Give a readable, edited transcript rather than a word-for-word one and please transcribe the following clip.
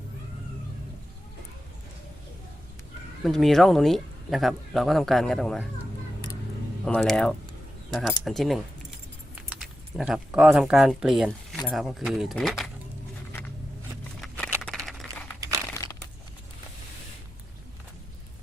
มันจะมีร่องตรงนี้นะครับ เราก็ทำการงัดออกมาแล้วนะครับ อันที่1นะครับ ก็ทำการเปลี่ยนนะครับก็คือตัวนี้